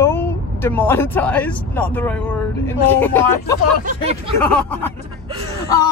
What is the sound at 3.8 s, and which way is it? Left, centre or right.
Speech, right.